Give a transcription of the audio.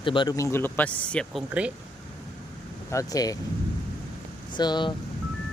Kita baru minggu lepas siap konkrit. Okay. So.